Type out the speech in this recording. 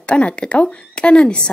ያጠናቀቀው ቀነኒሳ።